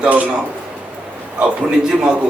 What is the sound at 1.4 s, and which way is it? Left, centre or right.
Speech, centre.